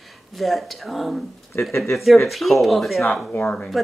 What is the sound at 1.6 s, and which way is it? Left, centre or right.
Speech, left.